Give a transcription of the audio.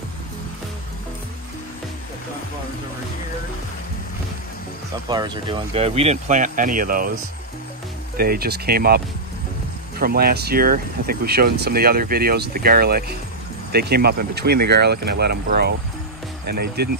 Got sunflowers over here. Sunflowers are doing good. We didn't plant any of those. They just came up from last year. I think we showed in some of the other videos with the garlic. They came up in between the garlic and I let them grow. And they didn't